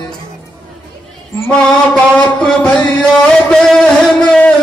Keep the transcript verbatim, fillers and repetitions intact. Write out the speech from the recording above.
माँ बाप भैया बहन।